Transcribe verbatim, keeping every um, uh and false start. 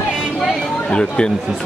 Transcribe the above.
European.